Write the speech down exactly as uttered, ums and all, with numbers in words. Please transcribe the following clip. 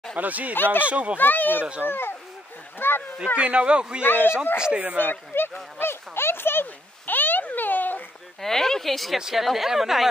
Maar dan zie je het, nou is zoveel vocht hier, dat zand. Je kun je nou wel goede zandkastelen maken. Ik geen emmer. We hebben geen schepje en een emmer bij.